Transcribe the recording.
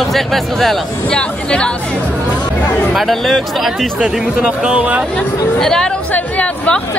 Op zich best gezellig. Ja, inderdaad. Maar de leukste artiesten die moeten nog komen. En daarom zijn we nu aan het wachten.